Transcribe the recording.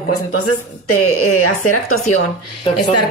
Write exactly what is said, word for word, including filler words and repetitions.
Pues entonces te, eh, hacer actuación, estar.